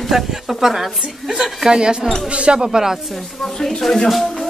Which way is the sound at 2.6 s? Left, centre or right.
Centre.